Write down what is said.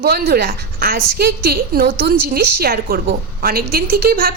বন্ধুরা, আজকে একটি নতুন জিনিস শেয়ার করব। অনেক দিন থেকেই।